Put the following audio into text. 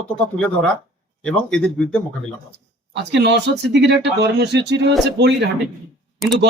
সত্যতা তুলে ধরা এবং এদের বিরুদ্ধে মোকাবিলা করা। আজকে নওশাদ সিদ্দিকীর একটা কর্মসূচি রয়েছে পল্লীরহাটে, কিন্তু।